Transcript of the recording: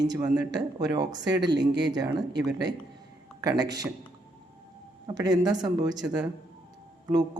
വന്നിട്ട് ഒരു ഓക്സൈഡ് ലിങ്കേജാണ് ഇവരുടെ കണക്ഷൻ. അപ്പോഴെന്താ സംഭവിച്ചത്?